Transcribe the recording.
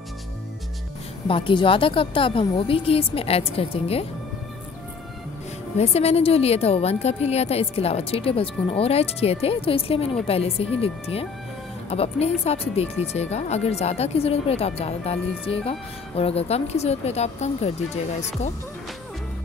बाकी जो आधा कप था अब हम वो भी घी इसमें ऐड कर देंगे। वैसे मैंने जो लिया था वो 1 कप ही लिया था, इसके अलावा 3 टेबलस्पून और ऐड किए थे, तो इसलिए मैंने वो पहले से ही लिख दिए। अब अपने हिसाब से देख लीजिएगा, अगर ज़्यादा की ज़रूरत पड़े तो आप ज़्यादा डाल लीजिएगा और अगर कम की ज़रूरत पड़े तो आप कम कर दीजिएगा इसको।